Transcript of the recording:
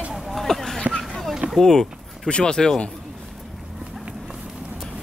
오, 조심하세요.